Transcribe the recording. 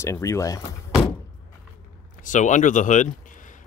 And relay. So under the hood,